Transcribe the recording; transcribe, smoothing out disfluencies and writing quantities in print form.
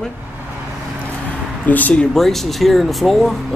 You'll see your braces here in the floor.